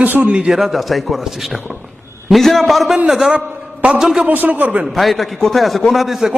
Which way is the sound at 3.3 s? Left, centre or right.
Right.